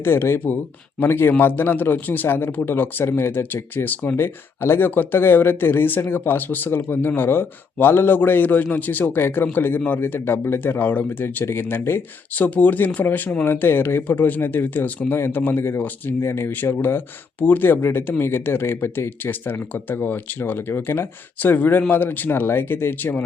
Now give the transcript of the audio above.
అయితే రేపు మనకి మధ్యాహ్నం వచ్చిన సాయంత్రం పూటలో ఒకసారి మీరైతే చెక్ చేసుకోండి. అలాగే కొత్తగా ఎవరైతే రీసెంట్గా పాస్ పుస్తకాలు పొంది ఉన్నారో వాళ్ళలో కూడా ఈ రోజున వచ్చేసి ఒక ఎకరం కలిగిన వారికి అయితే డబ్బులు అయితే రావడం అయితే జరిగిందండి. సో పూర్తి ఇన్ఫర్మేషన్ మనమైతే రేపటి రోజునైతే ఇవి తెలుసుకుందాం. ఎంతమందికి అయితే వస్తుంది అనే విషయాలు కూడా పూర్తి అప్డేట్ అయితే మీకైతే రేపైతే ఇచ్చేస్తారని కొత్తగా వచ్చిన వాళ్ళకి, ఓకేనా. సో ఈ వీడియోని మాత్రం చిన్న లైక్ అయితే ఇచ్చి మన.